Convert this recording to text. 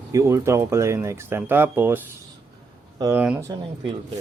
I-ultra ko pala yung next time. Tapos, nasaan na yung filter?